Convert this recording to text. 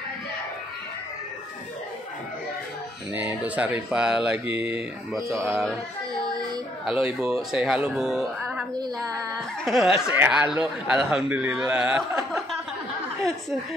Ini Bu Sarifah lagi buat soal. Halo Ibu, say halo Bu. Alhamdulillah. Say halo, alhamdulillah.